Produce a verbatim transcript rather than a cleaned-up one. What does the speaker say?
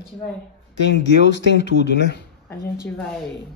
A gente vai. Tem Deus, tem tudo, né? A gente vai.